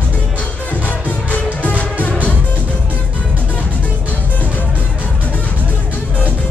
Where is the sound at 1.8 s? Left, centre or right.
Left.